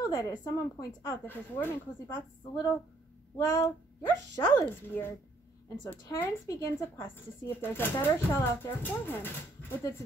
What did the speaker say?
That is, someone points out that his warm and cozy box is a little, well, your shell is weird. And so Terrence begins a quest to see if there's a better shell out there for him. With its